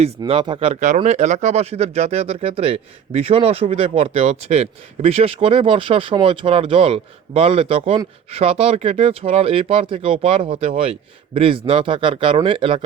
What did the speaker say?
Bridge না থাকার কারণে এলাকাবাসীদের যাতায়াতের ক্ষেত্রে ভীষণ অসুবিধায় পড়তে হচ্ছে। বিশেষ করে বর্ষার সময় ছড়ার জল বাড়লে তখন সাঁতার কেটে ছড়ার এই পার থেকে ওপার হতে হয়। ব্রিজ না থাকার কারণে এলাকা।